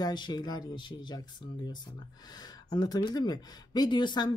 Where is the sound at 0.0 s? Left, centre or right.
Centre.